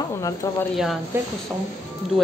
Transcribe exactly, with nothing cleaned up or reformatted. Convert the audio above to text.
Un'altra variante costa un due.